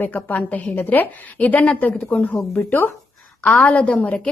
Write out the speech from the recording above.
ಬೇಕಪ್ಪ ಅಂತ ಹೇಳಿದ್ರೆ, ಇದನ್ನ ತೆಗೆದುಕೊಂಡು ಹೋಗ್ಬಿಟ್ಟು ಆಲದ ಮರಕ್ಕೆ.